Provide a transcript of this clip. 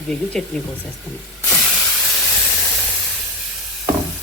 Vegi chutney పోసేస్తాను.